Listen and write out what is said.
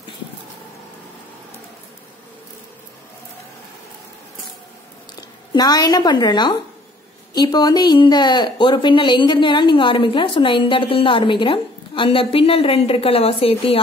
நான் என்ன பண்றேன்னா இப்போ வந்து இந்த ஒரு பின்னல் எங்கிருந்து வேணாலும் நீங்க ஆரம்பிக்கலாம். ஸோ நான் இந்த இடத்துல இருந்து ஆரம்பிக்கிறேன். அந்த பின்னல் ரெண்டு இருக்கல்லவா சேர்த்தி,